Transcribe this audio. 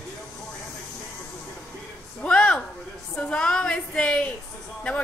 Whoa! Cesaro is the number.